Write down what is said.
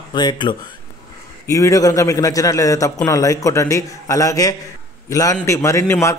రేట్లు. ఈ వీడియో కనుక మీకు నచ్చినట్లయితే తప్పకుండా లైక్ కొట్టండి. అలాగే ఇలాంటి మరిన్ని మార్కెట్.